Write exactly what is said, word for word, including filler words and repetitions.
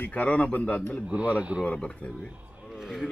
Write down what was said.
ಈ ಕರೋನಾ ಬಂದಾದ್ಮೇಲೆ ಗುರುವಾರ ಗುರುವಾರ ಬರ್ತಾ ಇದ್ವಿ.